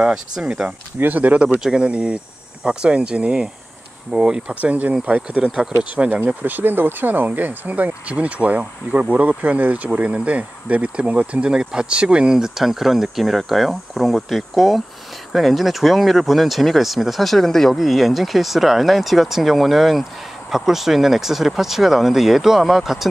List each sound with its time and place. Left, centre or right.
0.0 s speech: centre
0.9 s speech: right
1.6 s speech: centre
6.2 s speech: right; by 23.0 s centre